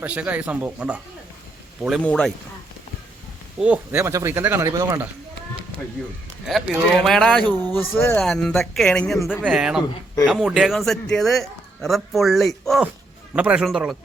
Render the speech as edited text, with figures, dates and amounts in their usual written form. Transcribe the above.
പെശകായി സംഭവം കണ്ടാ, പൊളി മൂടായി. ഓ ദേ മച്ചാ ഫ്രീക്കന്റെ കണ്ണാടി പോയി നോക്കണ്ട. പ്യൂമയുടെ ഷൂസ് എന്തൊക്കെയാണ്, ഇനി എന്ത് വേണം? ആ മുടിയൊക്കെ സെറ്റ് ചെയ്ത് വേറെ പൊള്ളി. ഓ നമ്മുടെ പ്രേക്ഷകൻ തുറള്.